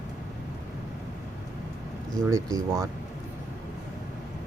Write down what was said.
Elite Reward.